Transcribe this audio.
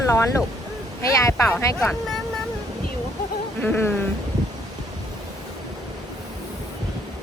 ร้อนลูก ให้ยายเป่าให้ก่อน หิว อืม